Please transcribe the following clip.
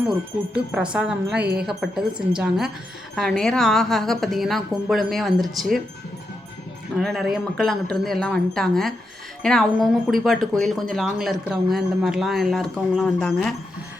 ஒரு கூட்டு பிரசாதம்லாம் ஏகப்பட்டது செஞ்சாங்க. நேரம் ஆக ஆக பார்த்திங்கன்னா கும்பலுமே வந்துருச்சு. அதனால் நிறைய மக்கள் அங்கிட்டிருந்து எல்லாம் வந்துட்டாங்க. ஏன்னா அவங்கவுங்க குடிபாட்டு கோயில் கொஞ்சம் லாங்கில் இருக்கிறவங்க இந்த மாதிரிலாம் எல்லாம் இருக்கவங்களாம் வந்தாங்க.